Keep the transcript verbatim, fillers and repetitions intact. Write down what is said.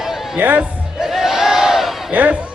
Yes, yes.